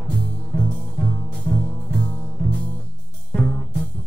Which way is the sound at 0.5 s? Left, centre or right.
Centre.